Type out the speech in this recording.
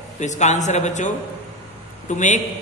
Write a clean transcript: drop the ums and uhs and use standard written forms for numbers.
तो इसका आंसर है बच्चों, टू मेक।